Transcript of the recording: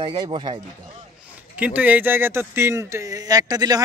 জায়গায় বসায় দিতে হবে। কিন্তু এই জায়গায় তো একটা দিলে হয়।